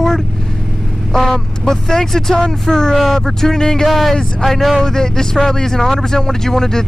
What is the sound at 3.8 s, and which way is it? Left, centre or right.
Speech, centre.